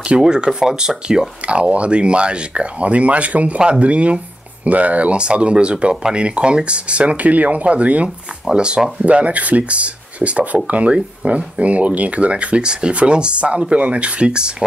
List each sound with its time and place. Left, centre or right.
0.2 s speech: centre
1.4 s speech: right
8.5 s speech: right
9.0 s speech: right